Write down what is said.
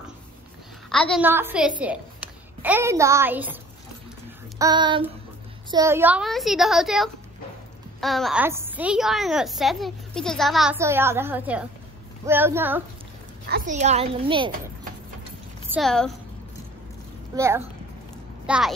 I did not fix it. It's nice. So y'all want to see the hotel? I see y'all in a second because I'm about to show y'all the hotel. Well, no, I see y'all in a minute. So, well, bye.